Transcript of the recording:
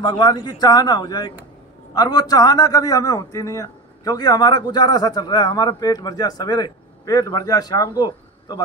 भगवान की चाहना हो जाएगी। और वो चाहना कभी हमें होती नहीं है, क्योंकि हमारा गुजारा सा चल रहा है। हमारा पेट भर जाए सवेरे, पेट भर जाए शाम को, तो।